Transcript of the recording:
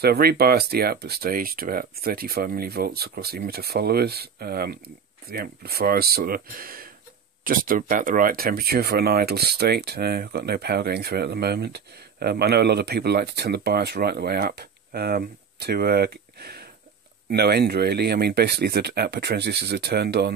So I've rebiased the output stage to about 35 millivolts across the emitter followers. The amplifier is sort of just about the right temperature for an idle state. I've got no power going through it at the moment. I know a lot of people like to turn the bias right the way up to no end, really. I mean, basically, if the output transistors are turned on,